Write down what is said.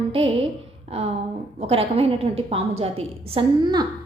అంటే ఒక రకమైనటువంటి పాము జాతి, సన్న.